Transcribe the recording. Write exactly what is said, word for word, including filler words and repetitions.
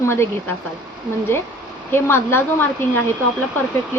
मध्ये घेत असाल, म्हणजे हे मधला जो मार्किंग आहे तो आपला परफेक्टली.